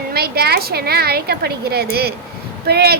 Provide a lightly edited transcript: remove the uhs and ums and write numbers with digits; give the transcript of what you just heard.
Dash என அழைக்கப்படுகிறது. பிழை.